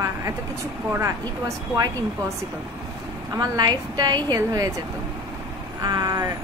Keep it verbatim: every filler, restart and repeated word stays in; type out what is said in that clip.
এত কিছু করা, it was quite impossible. আমার লাইফটাই হেল হয়ে যেত। আর।